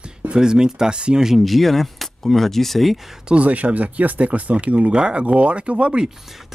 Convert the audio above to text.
Infelizmente tá assim hoje em dia, né? Como eu já disse aí, todas as chaves aqui, as teclas estão aqui no lugar. Agora que eu vou abrir.